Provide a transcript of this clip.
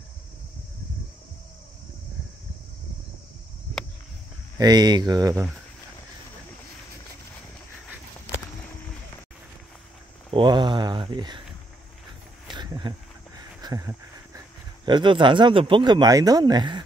에이그. 와. 그래도 다른 사람들 벙커 많이 넣었네.